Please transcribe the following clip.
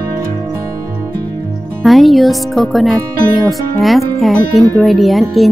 I use coconut milk as an ingredient in